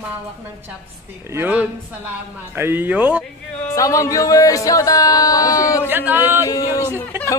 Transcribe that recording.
Humawak ng chopstick. Ayun. Maraming salamat. Ayun. Samang viewers, shout out! Shout out!